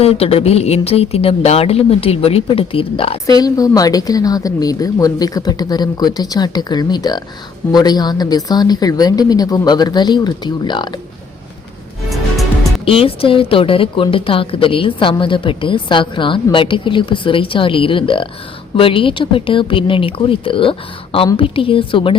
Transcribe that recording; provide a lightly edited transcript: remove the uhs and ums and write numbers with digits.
தொடர்பில் இன்றைய தினம் நாடாளுமன்றில் வெளிப்படுத்தியிருந்தார். செல்வம் அடைக்கலநாதன் மீது முன்வைக்கப்பட்டு வரும் குற்றச்சாட்டுகள் மீது முறையான விசாரணைகள் வேண்டும் எனவும் அவர் வலியுறுத்தியுள்ளார். ஈஸ்டர் தொடர் குண்டு தாக்குதலில் சம்பந்தப்பட்டு சஹ்ரான் மட்டக்களப்பு சிறைச்சாலையிலிருந்து வெளியேற்றப்பட்ட பின்னணி குறித்து அம்பிட்டிய சுமண.